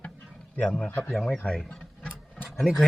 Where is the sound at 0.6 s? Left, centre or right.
Centre.